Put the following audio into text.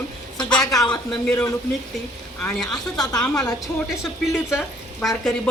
सगळ्या गावातनं मिरवणूक निघते. आणि असंच आता आम्हाला छोट्याशा पिल्लूचं वारकरी.